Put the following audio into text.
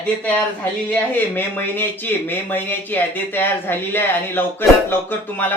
यादी तयार झालेली आहे. मे महिन्याची यादी तयार झालेली आहे आणि लवकरात लवकर तुम्हाला.